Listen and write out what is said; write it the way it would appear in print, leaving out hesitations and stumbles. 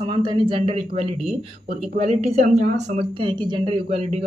समानता यानी gender equality, और इक्वालिटी से हम यहाँ समझते हैं कि जेंडर इक्वालिटी का।